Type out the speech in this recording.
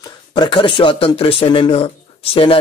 પ્રખર સ્વાતંત્ર્ય સેનાની.